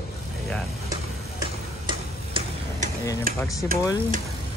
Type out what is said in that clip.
Ayan. Ayan yung pagsibol.